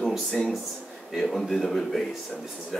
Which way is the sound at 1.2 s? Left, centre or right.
Centre.